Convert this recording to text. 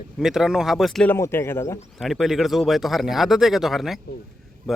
मित्रांनो, हा बसलेला मोती आहे का दादा? आणि पलीकडचा उभा आहे तो हरणे. आदत आहे का तो हरणे? हो.